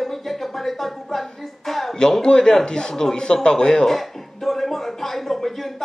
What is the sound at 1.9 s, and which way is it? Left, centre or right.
A man's voice, centre.